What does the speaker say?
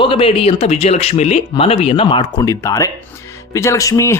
ಹೋಗಬೇಡಿ ಅಂತ ವಿಜಯಲಕ್ಷ್ಮಿಯಲ್ಲಿ ಮನವಿಯನ್ನ ಮಾಡಿಕೊಂಡಿದ್ದಾರೆ. ವಿಜಯಲಕ್ಷ್ಮಿ.